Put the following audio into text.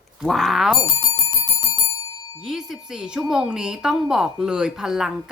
ว้าว 24 ชั่วโมงนี้ต้องบอกเลยพลัง